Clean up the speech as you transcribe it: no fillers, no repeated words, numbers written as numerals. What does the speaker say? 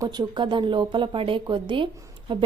చుక్క దాని లోపల పడే కొద్దీ.